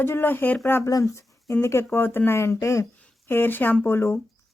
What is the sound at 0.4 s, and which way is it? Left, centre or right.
Speech, left.